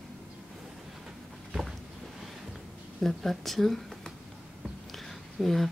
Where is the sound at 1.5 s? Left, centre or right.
Centre.